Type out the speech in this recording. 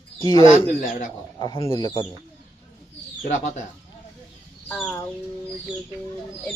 কি? আলহামদুলিল্লাহ, রাখো। আলহামদুলিল্লাহ কর। সূরা ফাতিহা। আউযু।